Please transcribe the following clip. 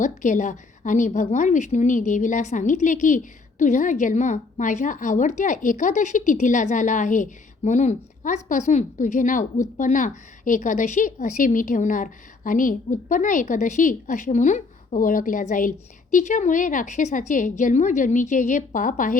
वध केला आणि भगवान विष्णूंनी देवीला सांगितले की तुझा जन्म माझ्या आवडत्या एकादशी तिथीला झाला आहे, म्हणून आजपासून तुझे नाव उत्पन्ना एकादशी असे मी ठेवणार आणि उत्पन्ना एकादशी असे म्हणून ओळखल्या जाईल. तिच्यामुळे राक्षसाचे जन्मोजन्मीचे जे पाप आहे.